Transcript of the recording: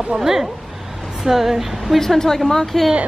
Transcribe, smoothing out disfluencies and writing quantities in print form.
Up on there. So we just went to like a market.